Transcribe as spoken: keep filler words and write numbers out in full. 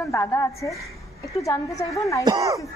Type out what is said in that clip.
দাদা আছে, একটু জানতে চাইবো নাইনটিন।